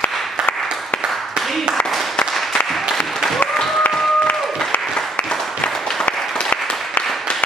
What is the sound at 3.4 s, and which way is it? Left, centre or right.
Applause, left.